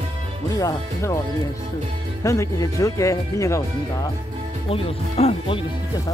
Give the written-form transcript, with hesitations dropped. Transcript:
우리가 스스로 이렇게 회원들끼리 즐겁게 협력하고 있습니다. 고기도 쉽게.